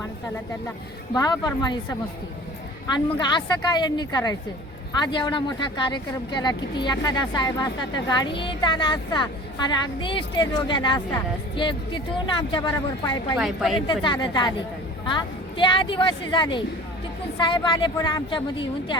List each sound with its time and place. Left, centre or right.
1.1 s a woman's voice: centre
3.2 s a woman's voice: centre
13.4 s a woman's voice: centre
13.7 s speech: centre